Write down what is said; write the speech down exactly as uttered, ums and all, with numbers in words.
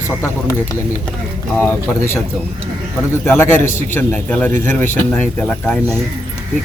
स्वतः करून घेतलं मी अ, परदेशात जाऊन, परंतु त्याला काही रिस्ट्रिक्शन नाही, त्याला रिझर्वेशन नाही, त्याला काय नाही. ते.